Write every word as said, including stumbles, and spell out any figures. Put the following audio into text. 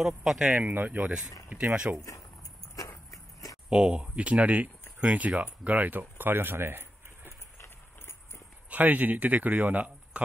ーロッパ庭園のようです。行ってみましょう。おお、いきなり雰囲気がガラリと変わりましたね。ハイジに出てくるような。